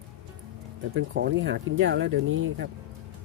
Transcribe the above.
แต่เป็นของที่หากินยากแล้วเดี๋ยวนี้ครับ